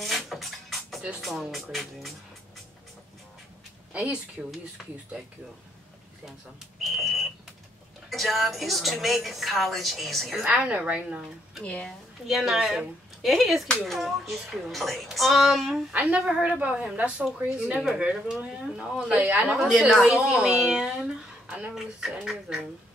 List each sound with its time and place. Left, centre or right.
0.0 s music: centre
1.2 s a woman's voice: centre
3.9 s a woman's voice: right
6.2 s a sound: centre
8.1 s a woman's voice: centre
10.4 s a woman's voice: right
11.6 s a woman's voice: left
12.3 s a woman's voice: centre
15.9 s a woman's voice: right
19.5 s a woman's voice: centre
20.2 s a woman's voice: centre